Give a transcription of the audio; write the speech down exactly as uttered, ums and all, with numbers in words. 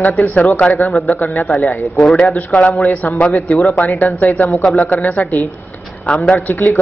सर्व कार्यक्रम रद्द करण्यात आले आहेत. कोरड्या दुष्काळामुळे संभाव्य तीव्र पाणी टंचाईचा मुकाबला करण्यासाठी आमदार चिखलीकर.